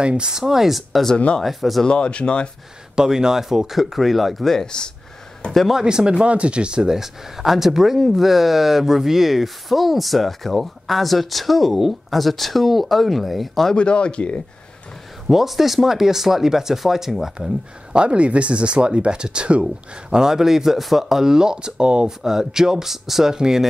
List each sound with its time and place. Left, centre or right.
0.0 s speech: right; by 1.0 s centre
1.1 s speech: left
1.4 s speech: centre
1.9 s speech: left
3.0 s speech: centre
4.6 s speech: left
5.7 s speech: centre
6.2 s speech: right
7.0 s speech: centre
13.7 s speech: left
15.2 s speech: centre
17.9 s speech: right
22.2 s speech: centre
23.3 s speech: centre